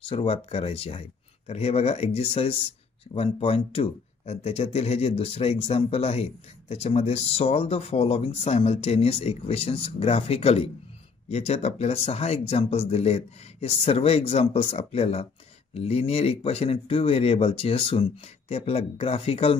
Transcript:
सुरुवात करायची आहे. तर हे बघा, एक्झरसाइज 1.2 आणि त्याच्यातील हे जे दुसरं एक्झाम्पल आहे, त्याच्यामध्ये solve the following simultaneous equations graphically. याच्यात आपल्याला सहा एक्झाम्पल्स दिले आहेत. हे सर्व एक्झाम्पल्स आपल्याला linear equation in to व्हेरिएबलचे असून ते आपल्याला ग्राफिकल.